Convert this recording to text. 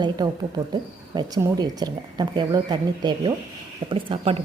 லைட்டாக உப்பு போட்டு வச்சு மூடி வச்சுருங்க. நமக்கு எவ்வளோ தண்ணி தேவையோ, எப்படி சாப்பாடு.